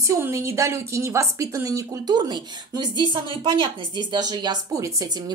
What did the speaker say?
Темный, недалекий, невоспитанный, некультурный. Но здесь оно и понятно, здесь даже я спорить с этим не